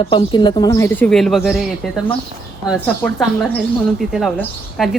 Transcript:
पंपकिनला तुम्हाला माहिती अशी वेल वगैरे येते, तर मग सपोर्ट चांगला राहील म्हणून तिथे लावलं, कारण की.